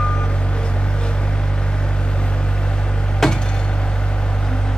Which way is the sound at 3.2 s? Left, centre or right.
Centre.